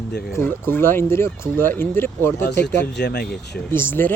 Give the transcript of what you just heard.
Kulluğa indiriyor. Kulluğa indirip orada tekrar Hazreti Cem'e geçiyor. Bizlere.